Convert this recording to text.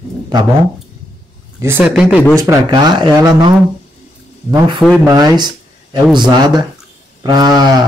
Tá bom? De 72 para cá, ela não foi mais usada para.